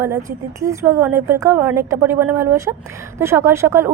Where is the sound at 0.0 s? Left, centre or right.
Centre.